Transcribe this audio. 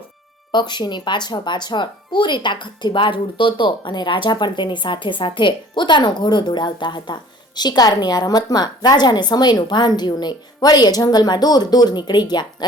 પક્ષીની પાછળ પાછળ પૂરી તાકાતથી બાજ ઉડતો હતો અને રાજા પણ તેની સાથે સાથે પોતાનો ઘોડો દોડાવતા હતા. શિકારની આ રમતમાં રાજાને સમયનું ભાન રહ્યું નહીં. વળી એ જંગલમાં દૂર દૂર નીકળી ગયા.